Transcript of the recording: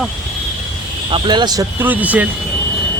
आपल्याला शत्रू दिसेल.